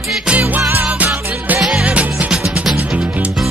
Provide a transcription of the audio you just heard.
Picking wild mountain berries.